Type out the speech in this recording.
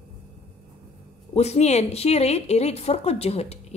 واثنين شو يريد؟ يريد فرق الجهد.